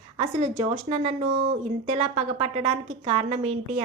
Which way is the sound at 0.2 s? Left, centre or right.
Right.